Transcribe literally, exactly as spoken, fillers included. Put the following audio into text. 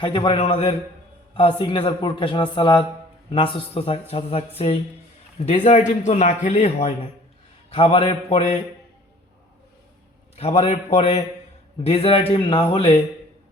খাইতে পারেন ওনাদের signature food cashew nut সালাদ, নাচোস তো থাক- সাথে থাকছেই। ডেজার্ট আইটেম তো না খেলেই হয় না। খাবারের পরে খাবারের পরে ডেজার্ট আইটেম না হলে।